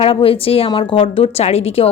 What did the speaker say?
খারাপ হয়েছে, আমার ঘরদোর চারিদিকে।